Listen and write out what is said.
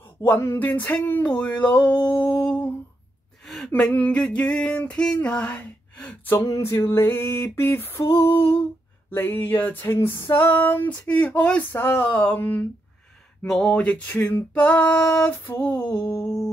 魂斷青梅路，明月遠天涯，總照離別苦。你若情深似海深，我亦全不負。